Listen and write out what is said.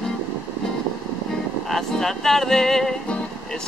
Hasta tarde.